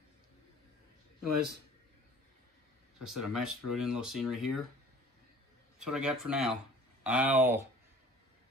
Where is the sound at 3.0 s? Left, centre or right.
Centre.